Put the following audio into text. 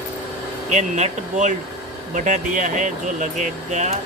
ये nut bolt बढ़ा दिया है जो लगेगा।